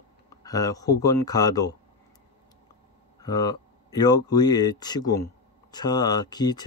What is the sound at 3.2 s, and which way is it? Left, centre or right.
Speech, centre.